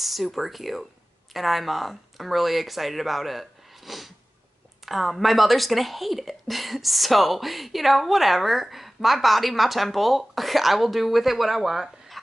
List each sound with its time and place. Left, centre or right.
0.0 s speech: centre